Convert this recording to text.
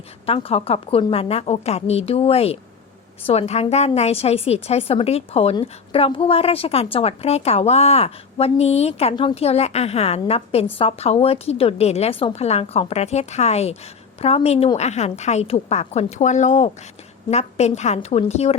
ต้องขอขอบคุณมาณโอกาสนี้ด้วย ส่วนทางด้านนายชัยสิทธิ์ชัยสมฤทธิ์ผล รองผู้ว่าราชการจังหวัดแพร่กล่าวว่า วันนี้การท่องเที่ยวและอาหารนับเป็นซอฟต์พาวเวอร์ที่โดดเด่นและทรงพลังของประเทศไทย เพราะเมนูอาหารไทยถูกปากคนทั่วโลก นับเป็นฐานทุนที่